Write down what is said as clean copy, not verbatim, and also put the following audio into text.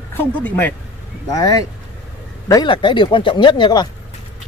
Không có bị mệt. Đấy. Đấy là cái điều quan trọng nhất nha các bạn.